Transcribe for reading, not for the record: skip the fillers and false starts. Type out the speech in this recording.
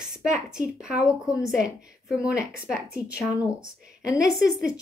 Unexpected power comes in from unexpected channels. And this is the